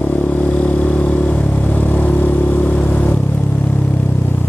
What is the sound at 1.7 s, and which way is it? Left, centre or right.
Vehicle, left.